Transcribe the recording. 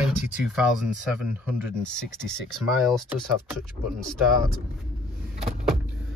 22,766 miles, does have touch button start.